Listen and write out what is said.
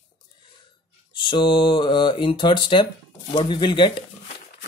So in third step, what we will get?